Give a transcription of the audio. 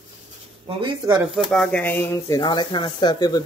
When we used to go to football games and all that kind of stuff, it would